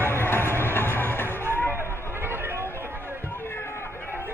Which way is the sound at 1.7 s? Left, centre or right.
Right.